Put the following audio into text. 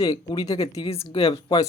20 থেকে 30।